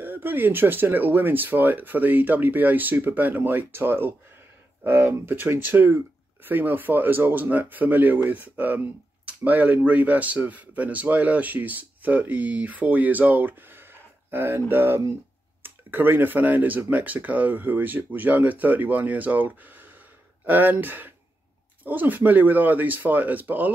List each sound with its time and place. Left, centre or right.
0.0 s speech: right